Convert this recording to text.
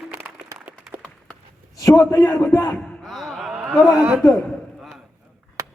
Show તૈયાર બધા? કરો હાથ અંદર.